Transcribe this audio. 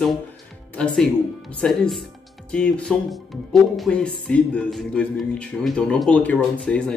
São, assim, séries que são pouco conhecidas em 2021, então não coloquei Round 6 na